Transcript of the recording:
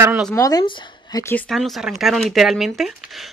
Los módems. Aquí están, los arrancaron literalmente.